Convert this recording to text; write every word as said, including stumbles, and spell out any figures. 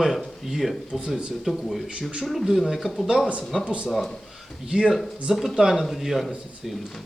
Є позиція такою, що якщо людина, яка подалася на посаду, є запитання до діяльності цієї людини.